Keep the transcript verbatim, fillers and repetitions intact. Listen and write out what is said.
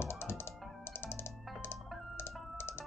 はい。